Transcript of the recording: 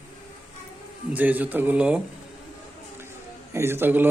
যে জুতাগুলো, এই জুতাগুলো।